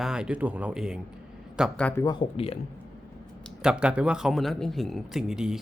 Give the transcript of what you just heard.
ได้ด้วยตัวของเราเอง กลับกลายเป็นว่า6เหรียญ กลับกลายเป็นว่าเขามานึกถึงสิ่งดีๆ